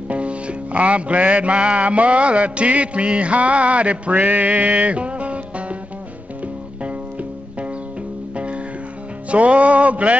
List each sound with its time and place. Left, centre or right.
0.1 s music: right
4.2 s music: right
9.3 s music: right